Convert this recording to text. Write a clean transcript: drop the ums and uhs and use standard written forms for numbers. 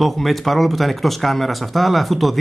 Το έχουμε έτσι, παρόλο που ήταν εκτός κάμερας αυτά, αλλά αφού το